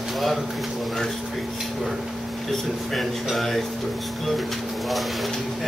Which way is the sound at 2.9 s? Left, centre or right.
Centre.